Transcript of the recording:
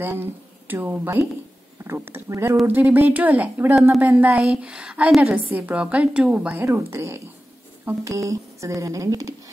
Then 2 by root 3. ഇവിടെ √3 by 2 അല്ലേ? ഇവിടെ വന്നപ്പോൾ എന്തായി? അതിന്റെ റെസിപ്രോക്കൽ 2 by √3 ആയി. ഓക്കെ, സോ ഇത് രണ്ടും കിട്ടി.